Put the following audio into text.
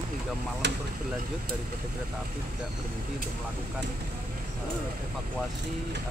Hingga malam terus berlanjut, dari PT Kereta Api tidak berhenti untuk melakukan evakuasi.